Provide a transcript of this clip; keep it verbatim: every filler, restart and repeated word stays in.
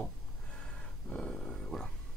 Euh, voilà.